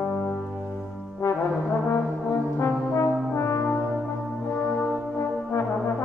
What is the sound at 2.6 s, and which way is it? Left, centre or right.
Brass instrument, left.